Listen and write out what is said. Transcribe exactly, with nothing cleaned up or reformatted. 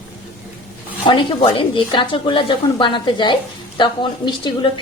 অনেকে বলেন যে কাঁচাগোল্লা যখন বানাতে যায় তখন মিষ্টিগুলো।